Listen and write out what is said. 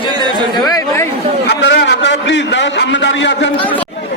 আপনারা প্লিজ যারা সামনে দাঁড়িয়ে আছেন।